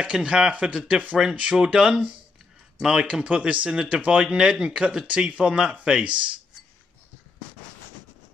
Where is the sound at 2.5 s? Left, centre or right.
Centre.